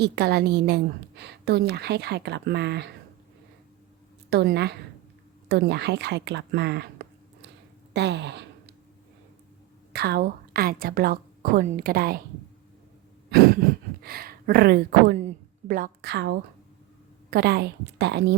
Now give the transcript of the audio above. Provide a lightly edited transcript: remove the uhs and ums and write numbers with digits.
อีกกรณีหนึ่ง ตุลอยากให้ใครกลับมา ตุลนะ ตุลอยากให้ใครกลับมา แต่ เขาอาจจะบล็อกคุณก็ได้ หรือคุณบล็อกเขา ก็ได้ แต่อันนี้